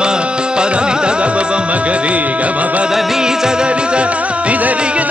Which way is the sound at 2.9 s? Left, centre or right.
Centre.